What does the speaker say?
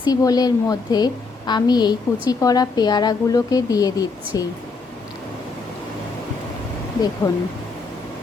বোলের মধ্যে আমি এই কুচি করা পেয়ারাগুলোকে দিয়ে দিচ্ছি। দেখুন।